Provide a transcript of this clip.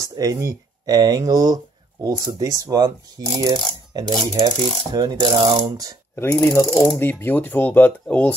Any angle, also this one here, and when we have it, turn it around. Really not only beautiful, but also